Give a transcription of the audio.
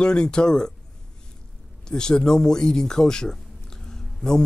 Learning Torah. They said no more eating kosher. No.